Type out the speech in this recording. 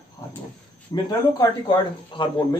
Hormone. Mineralocorticoid hormone में।